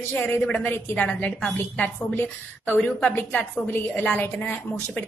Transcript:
Share ചെയ്ത് ഇവിടം വരെ എത്തിയതാണ്. അല്ലാണ്ട് പബ്ലിക് പ്ലാറ്റ്ഫോമിൽ ലാലേട്ടനെ മോശപ്പെടുത്തി.